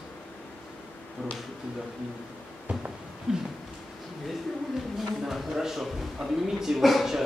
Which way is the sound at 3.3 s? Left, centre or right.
Centre.